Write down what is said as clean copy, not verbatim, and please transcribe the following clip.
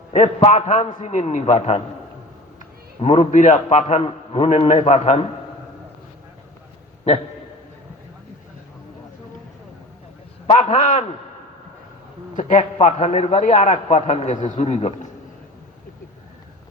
এ পাঠান চিনেননি? পাঠান মুরব্বীরা পাঠান শুনেন নাই? পাঠান, পাঠান। এক পাঠানের বাড়ি আর এক পাঠান গেছে চুরি করতে।